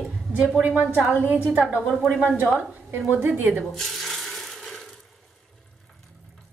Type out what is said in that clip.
যে পরিমাণ চাল নিয়েছি তার ডবল পরিমাণ জল এর মধ্যে দিয়ে দেব।